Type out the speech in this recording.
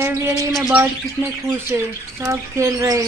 Aviary में bird कितने खुश है, सब खेल रहे।